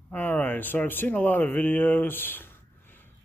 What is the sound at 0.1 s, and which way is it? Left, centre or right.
Speech, left.